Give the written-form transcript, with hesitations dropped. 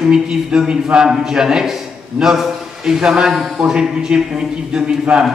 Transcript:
Primitif 2020, budget annexe. 9. Examen du projet de budget primitif 2020,